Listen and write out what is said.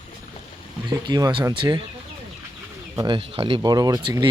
দেখি কি মাছ আনছে। খালি বড় বড় চিংড়ি।